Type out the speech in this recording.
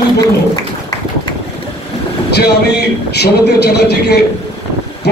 বলবো যে আমি শোভনদেব চ্যাটার্জিকে।